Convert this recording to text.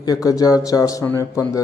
1415.